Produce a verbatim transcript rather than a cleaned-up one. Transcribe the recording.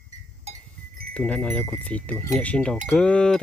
Tu nãy nói cho cụ gì tu nhẹ xin đầu cơ.